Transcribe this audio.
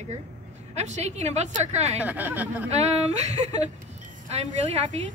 I'm shaking, I'm about to start crying. I'm really happy.